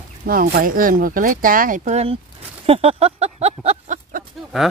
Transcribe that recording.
น้องข่อยเอิ้น ข่อยก็เลยจ้าให้เพิ่น